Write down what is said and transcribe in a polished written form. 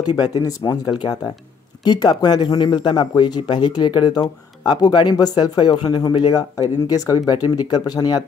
ही बेहतरीन रिस्पॉन्स निकल के आता है। किक आपको यहाँ देखने को नहीं मिलता है, मैं आपको ये चीज़ पहले ही क्लियर कर देता हूँ। आपको गाड़ी में बस सेल्फ का ही ऑप्शन देखने को मिलेगा। अगर इनकेस कभी बैटरी में दिक्कत परेशानी आती।